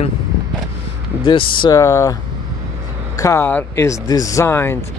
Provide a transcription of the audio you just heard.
This car is designed.